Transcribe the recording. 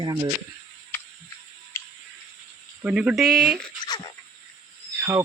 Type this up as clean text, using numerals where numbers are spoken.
പൊന്നുക്കുട്ടി.